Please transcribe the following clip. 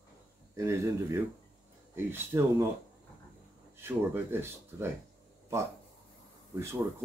In his interview, he's still not sure about this today, but we sort of